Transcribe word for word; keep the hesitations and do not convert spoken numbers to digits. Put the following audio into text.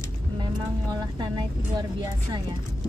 Memang olah tanah itu luar biasa ya.